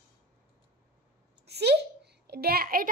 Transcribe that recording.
See, it.